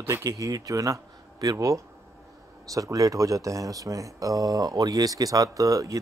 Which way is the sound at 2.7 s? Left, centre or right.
Right.